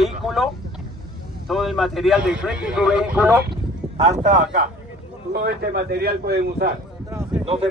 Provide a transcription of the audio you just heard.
Vehículo, todo el material del frente de su vehículo hasta acá. Todo este material pueden usar. No se